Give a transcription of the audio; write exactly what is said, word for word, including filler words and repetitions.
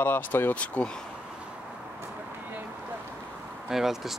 Varastojutsku. Ei välttämättä.